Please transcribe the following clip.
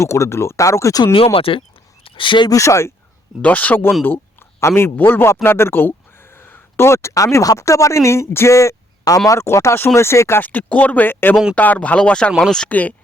করে দিল। তারও কিছু নিয়ম আছে, সেই বিষয় দর্শক বন্ধু আমি বলবো আপনাদেরকেও। তো আমি ভাবতে পারিনি যে আমার কথা শুনে সে কাজটি করবে এবং তার ভালোবাসার মানুষকে।